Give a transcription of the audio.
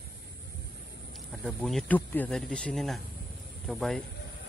Ada bunyi dup ya tadi di sini nah. Coba.